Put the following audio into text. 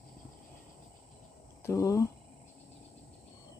Tuh.